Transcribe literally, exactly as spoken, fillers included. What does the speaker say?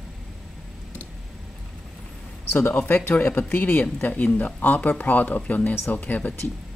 So the olfactory epithelium, they're in the upper part of your nasal cavity.